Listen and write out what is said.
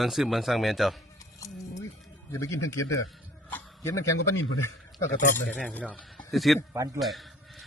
บิ่งซิมเบิ่งสร้างแม่เจ้า อย่าไปกินทั้งเกียรเด้อ เกียรมันแข็งกว่าปลานิลพุ่นเด้อ ก็กระตอบเลย แข็งแรงพี่น้อง ซิด หวานจ้วย